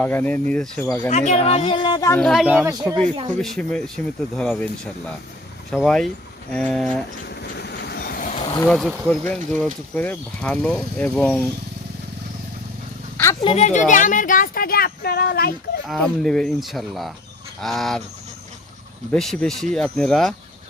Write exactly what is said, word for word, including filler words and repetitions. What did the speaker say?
বাগানে, নিজস্ব বাগানের আগের বার আম যেগুলো দাম ধরেনি, আহ, দাম খুবই এবার সেগুলো খুবই সীমি- সীমিত ধরাবে ইনশাল্লাহ। সবাই আহ, যোগাযোগ করবেন, যোগাযোগ করে ভালো এবং সুন্দর আপনাদের যদি আম। আমের গাছ থাকে, আপনারা লাইক করে আম নেবেন ইনশাল্লাহ। আর বেশি বেশি আপনারা।